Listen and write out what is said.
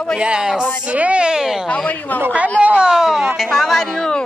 Yes. Okay. How are you, Mama? Hello. How are you?